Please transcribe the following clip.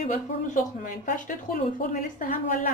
يبقى الفرن سخن، ما ينفعش تدخل والفرن لسه هنولع.